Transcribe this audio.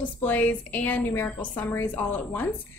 Displays and numerical summaries all at once.